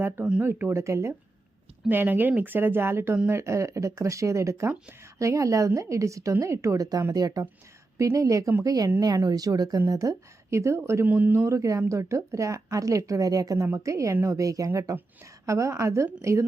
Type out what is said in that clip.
ഒന്നും ഇട്ട് കൊടുക്കല്ല്. വേണമെങ്കിൽ മിക്സിയുടെ ജാറിലിട്ടൊന്ന് ക്രഷ് ചെയ്തെടുക്കാം, അല്ലെങ്കിൽ അല്ലാതെ ഒന്ന് ഇടിച്ചിട്ടൊന്ന് ഇട്ട് കൊടുത്താൽ മതി കേട്ടോ. പിന്നെ ഇതിലേക്ക് നമുക്ക് എണ്ണയാണ് ഒഴിച്ചു കൊടുക്കുന്നത്. ഇത് ഒരു 300 ഗ്രാം തൊട്ട് ഒരു അര ലിറ്റർ വരെയൊക്കെ നമുക്ക് എണ്ണ ഉപയോഗിക്കാം കേട്ടോ. അപ്പോൾ ഇത്.